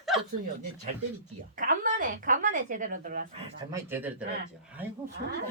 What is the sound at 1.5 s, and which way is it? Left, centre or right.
A woman's voice, right.